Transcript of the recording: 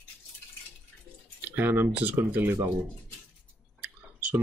And I'm just going to delete that one. So